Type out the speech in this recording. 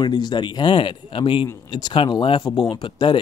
That he had. I mean, it's kind of laughable and pathetic.